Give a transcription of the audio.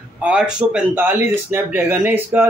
845 Snapdragon है इसका।